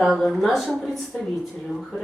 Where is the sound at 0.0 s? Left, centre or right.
Centre.